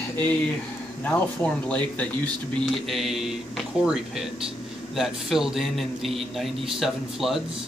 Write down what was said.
A now formed lake that used to be a quarry pit that filled in the 97 floods.